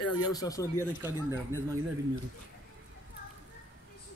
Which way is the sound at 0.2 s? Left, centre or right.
Centre.